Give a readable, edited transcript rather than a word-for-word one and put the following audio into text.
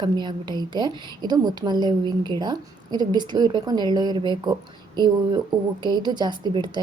ಕಮ್ಮಿ ಆಗಿಬಿಟ್ಟೈತೆ. ಇದು ಮುತ್ತುಮಲ್ಲೆ ಹೂವಿನ ಗಿಡ. ಇದಕ್ಕೆ ಬಿಸಿಲು ಇರಬೇಕು, ನೆರಳು ಇರಬೇಕು. ಈ ಹೂವಕ್ಕೆ ಇದು ಜಾಸ್ತಿ ಬಿಡ್ತಾ.